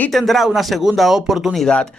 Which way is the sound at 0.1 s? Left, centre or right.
Centre.